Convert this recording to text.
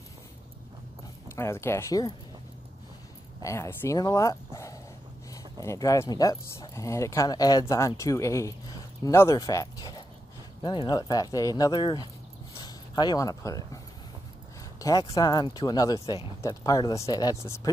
As a cashier, and I've seen it a lot, and it drives me nuts, and it kind of adds on to another fact. Not even another fact, another, how do you want to put it? Tacks on to another thing that's part of the same, that's